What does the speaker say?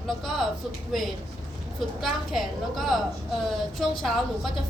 แล้วก็ฝึกเวท ฝึกกล้ามแขน แล้วก็ช่วงเช้าหนูก็จะ